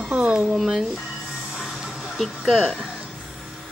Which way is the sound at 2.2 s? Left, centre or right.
Centre.